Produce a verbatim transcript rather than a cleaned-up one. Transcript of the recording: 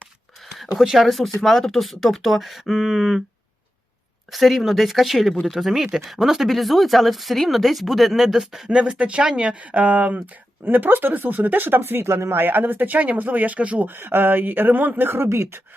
Хоча ресурсів мало, тобто, тобто м- все рівно десь качелі будуть, розумієте? Воно стабілізується, але все рівно десь буде недос- невистачання. Е, не просто ресурсу, не те, що там світла немає, а невистачання, можливо, я ж кажу, е, й- ремонтних робіт.